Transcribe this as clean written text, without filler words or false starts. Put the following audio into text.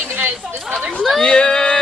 Yeah.